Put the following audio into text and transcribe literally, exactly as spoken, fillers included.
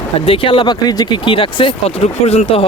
আর দেখি আল্লাহ পাক রিজিকে কি রাখছে, কতটুকু পর্যন্ত।